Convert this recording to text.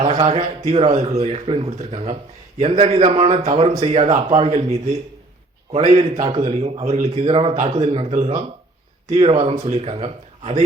அழகாக தீவிரவாதிகள் எக்ஸ்பிளைன் கொடுத்துருக்காங்க. எந்த விதமான தவறும் செய்யாத அப்பாவிகள் மீது கொலைவெறி தாக்குதலையும் அவர்களுக்கு எதிரான தாக்குதல் நடத்தல் தான் தீவிரவாதம் சொல்லியிருக்காங்க. அதை.